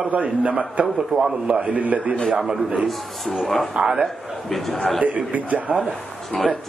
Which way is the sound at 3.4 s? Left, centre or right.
Centre.